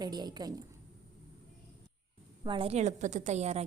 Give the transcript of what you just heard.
റെഡിയായി കഴിഞ്ഞു. വളരെ എളുപ്പത്തിൽ തയ്യാറാക്കി.